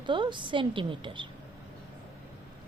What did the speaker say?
Centimetre.